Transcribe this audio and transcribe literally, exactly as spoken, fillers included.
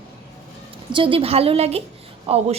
যদি ভালো লাগে অবশ্যই।